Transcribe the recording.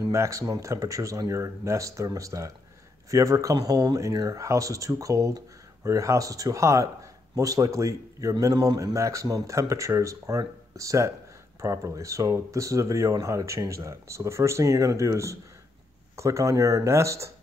And maximum temperatures on your Nest thermostat. If you ever come home and your house is too cold or your house is too hot, most likely your minimum and maximum temperatures aren't set properly. So this is a video on how to change that. So the first thing you're going to do is click on your Nest.